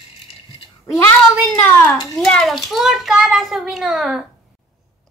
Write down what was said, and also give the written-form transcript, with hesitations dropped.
We have a winner! We have a Ford car as a winner.